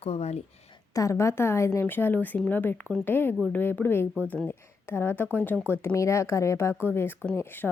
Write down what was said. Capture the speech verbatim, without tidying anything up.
తర్వాత ఐదు నిమిషాలు సిమ్లో పెట్టుకుంటే గుడ్డు వేపుడు వేగిపోతుంది. తర్వాత కొంచెం కొత్తిమీర, కరివేపాకు వేసుకుని స్టవ్.